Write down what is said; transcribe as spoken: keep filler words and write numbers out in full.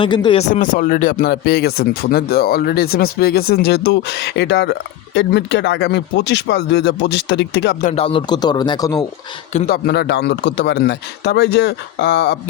কিন্তু S M S already আপনারা পেয়ে গেছেন, ফোনে already S M S পেয়ে গেছেন। যেহেতু এটার এডমিট কার্ড আগামী পঁচিশ পাঁচ দুই হাজার পঁচিশ তারিখ থেকে আপনারা ডাউনলোড করতে পারবেন, এখনও কিন্তু আপনারা ডাউনলোড করতে পারেন নাই। তারপরে যে আপনি।